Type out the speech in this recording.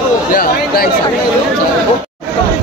Yeah, thanks.